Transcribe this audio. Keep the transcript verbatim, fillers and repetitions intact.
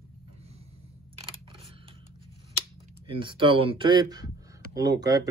Install on tape. Look, I